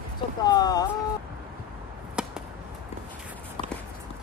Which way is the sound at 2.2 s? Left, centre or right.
Centre.